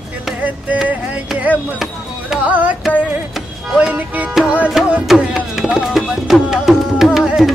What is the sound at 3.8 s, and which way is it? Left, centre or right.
Speech, centre.